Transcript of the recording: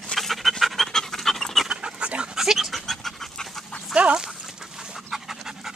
Star, sit. Star.